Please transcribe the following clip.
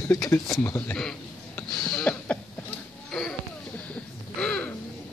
Look at Smile.